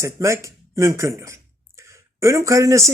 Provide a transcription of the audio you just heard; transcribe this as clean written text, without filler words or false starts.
Etmek mümkündür. Ölüm karinesi.